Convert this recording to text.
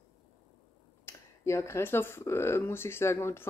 Ja, Kreislauf, muss ich sagen, und